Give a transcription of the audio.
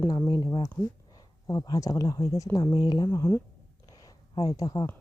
নামিয়ে নেবো এখন। ভাজাগুলো হয়ে গেছে, নামিয়ে নিলাম এখন। আর দেখো।